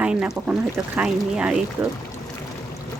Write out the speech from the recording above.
না, কখনো হয়তো খাইনি। আর এই তো।